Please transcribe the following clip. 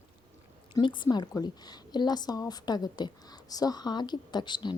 Mix ಮಾಡ್ಕೊಳ್ಳಿ, ಎಲ್ಲ ಸಾಫ್ಟಾಗುತ್ತೆ. So ಆಗಿದ ತಕ್ಷಣ.